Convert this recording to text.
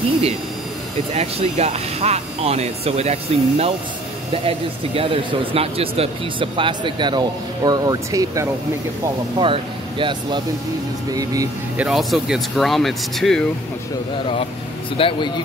Heated. It's actually got hot on it, so it actually melts the edges together, so it's not just a piece of plastic that'll, or tape that'll make it fall apart. Yes, love and Jesus, baby. It also gets grommets too. I'll show that off. So that way you